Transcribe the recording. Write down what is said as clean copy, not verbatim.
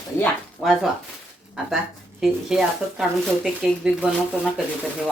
या वाजवा. आता हे हे असंच काढून ठेवते. केक बिक बनवतो ना कधी तर हे.